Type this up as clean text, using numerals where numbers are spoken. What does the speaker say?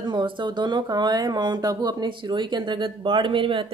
महोत्सव दोनों कहाँ है? माउंट आबू अपने सिरोही के अंतर्गत बाड़मेर में आता।